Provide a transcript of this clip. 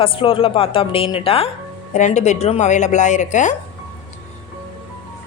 First ஃப்ளோரில் பார்த்தோம் அப்படின்னுட்டா ரெண்டு பெட்ரூம் அவைலபிளாக இருக்குது.